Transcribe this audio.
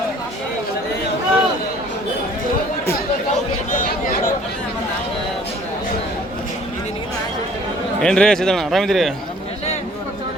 ಏನ್ರಿ ಸಿದ್ದಣ್ಣ, ಆರಾಮಿದ್ರಿ?